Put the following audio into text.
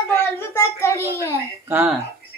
Ball भी pack कर ली है। कहाँ?